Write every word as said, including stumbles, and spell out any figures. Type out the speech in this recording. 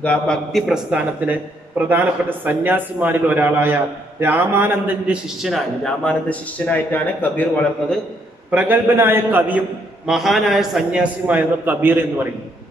ഭക്തി പ്രസ്ഥാനത്തിലെ പ്രധാനപ്പെട്ട സന്യാസിമാരിൽ ഒരാളായ രാമാനന്ദന്റെ ശിഷ്യനായ രാമാനന്ദ ശിഷ്യനായിട്ടാണ് കബീർ വളർന്നത്. പ്രഗത്ഭനായ കവിയും മഹാനായ സന്യാസിയുമായിരുന്നു കബീർ എന്ന് പറയുന്നത്.